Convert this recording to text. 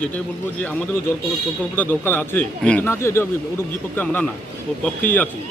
এটাই বলবো যে আমাদেরও জল প্রকল্পটা দরকার আছে, এটা না যে এটা ওর বিপক্ষে আমরা না, ওর পক্ষেই আছি।